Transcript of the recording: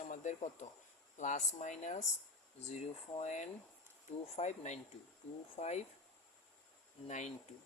আমাদের কত? Plus minus 0.2592, 2592।